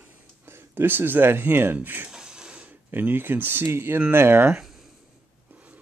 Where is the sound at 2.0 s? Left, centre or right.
Centre.